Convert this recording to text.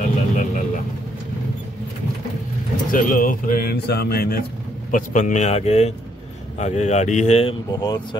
ला ला ला ला। चलो फ्रेंड्स, हम NH 55 में आ गए। आगे गाड़ी है बहुत।